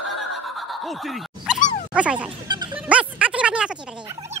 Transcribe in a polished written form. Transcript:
ओ sorry sorry, बस आप तेरी बात नहीं सोचिए।